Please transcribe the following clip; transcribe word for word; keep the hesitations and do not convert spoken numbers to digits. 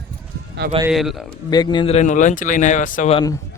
આ ભાઈ બેગની અંદર એનું લંચ લઈને આવ્યા સવારનું.